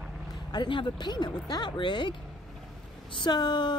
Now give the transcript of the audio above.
I didn't have a payment with that rig. So